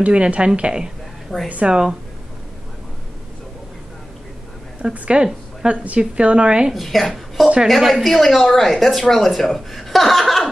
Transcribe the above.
Doing a 10K. Right. So looks good. You feeling all right? Yeah. Well, am I feeling all right? That's relative.